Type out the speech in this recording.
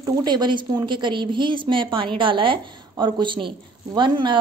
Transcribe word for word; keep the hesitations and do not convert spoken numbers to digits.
To table spoon के करीब ही इसमें पानी डाला है और कुछ नहीं। वन।